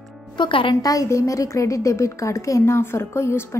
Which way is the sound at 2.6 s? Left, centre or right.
Left.